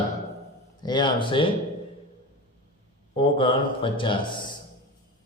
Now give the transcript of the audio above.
એ આવશે 49.